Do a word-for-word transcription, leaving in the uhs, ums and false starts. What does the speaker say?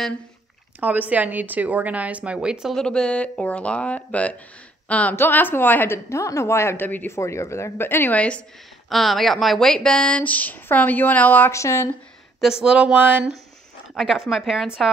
Obviously, I need to organize my weights a little bit or a lot, but um, don't ask me why I had to, I don't know why I have W D forty over there. But anyways, um, I got my weight bench from U N L auction. This little one I got from my parents' house.